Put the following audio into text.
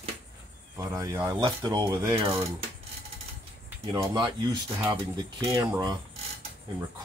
But I left it over there, and you know, I'm not used to having the camera and recording.